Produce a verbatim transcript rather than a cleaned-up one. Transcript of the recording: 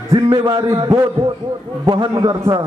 जिम्मेवारी बोध वहन गर्छ।